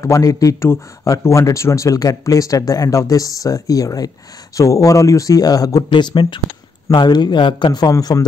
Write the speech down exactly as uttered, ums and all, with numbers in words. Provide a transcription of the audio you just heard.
one eighty to uh, two hundred students will get placed at the end of this uh, year, right? So overall you see a good placement. Now I will uh, confirm from the